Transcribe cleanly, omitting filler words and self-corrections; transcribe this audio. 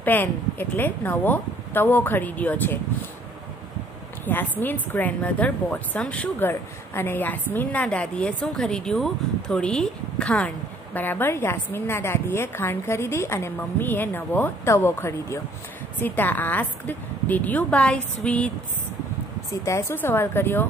Pen એટલે નવો તવો ખરીદ્યો છે. Yasmin's grandmother bought some sugar. અને યાસ્મીનના દાદીએ શું ખરીદ્યું? થોડી ખાંડ, બરાબર? યાસ્મીનના દાદીએ ખાંડ ખરીદી અને મમ્મીએ નવો તવો ખરીદ્યો. Sita asked, "Did you buy sweets?" સીતાએ શું સવાલ કર્યો?